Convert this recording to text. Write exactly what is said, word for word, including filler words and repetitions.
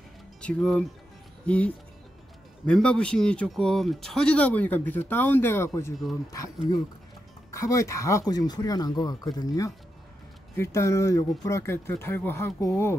지금 이 member bushing이 조금 처지다 보니까 밑으로 다운돼 갖고 지금 다 여기 카바에 다 갖고 지금 소리가 난 것 같거든요. 일단은 요거 브라켓 탈거하고.